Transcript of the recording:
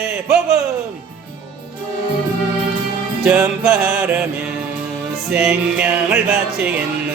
복음 전파하려면 생명을 바치겠는.